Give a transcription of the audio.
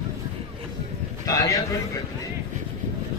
तालियां थोड़ी बजनी।